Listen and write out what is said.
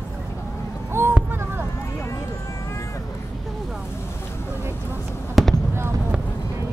おお、まだまだ。もういいよ、見る。見た方がこれが一番すごかった。これはもう。